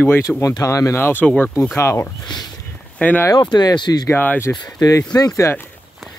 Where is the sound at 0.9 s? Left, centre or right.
Left.